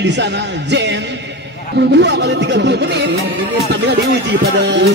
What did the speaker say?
Di sana Jen 2 kali 30 menit ini stamina diuji pada.